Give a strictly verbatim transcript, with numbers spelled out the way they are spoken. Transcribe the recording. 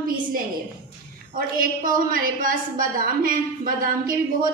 Piece लेंगे। और एक पाव हमारे पास बादाम है, बादाम के भी बहुत।